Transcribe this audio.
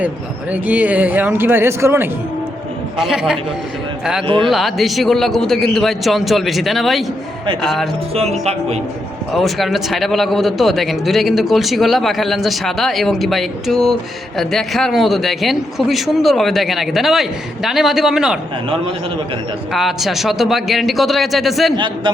বাবারে, কি এখন কি ভাই রেস করবো নাকি? গোল্লা, দেশি গোল্লা কবুতর কিন্তু ভাই চঞ্চল বেশি, তাই না ভাই? আর থাকবোই। অবশ্য কারণ ছাইরা বলা কবুতর তো দেখেন দুইটা কিন্তু কলসি গোল্লা, পাখার লাঞ্জা সাদা এবং কি ভাই একটু দেখার মতো দেখেন, খুবই সুন্দরভাবে দেখেন আগে, তাই না ভাই? ডানে মাদি বামে নর। হ্যাঁ, নরমালি শতভাগ গ্যারান্টি আছে। আচ্ছা, শতভাগ গ্যারান্টি। কত টাকা চাইতেছেন? একদম।